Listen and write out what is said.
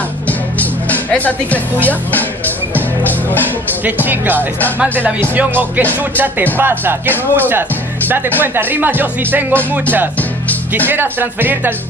¿Esa tica es tuya? ¿Qué chica? ¿Estás mal de la visión o qué chucha te pasa? ¿Qué escuchas? Date cuenta, rimas yo sí tengo muchas. Quisieras transferirte al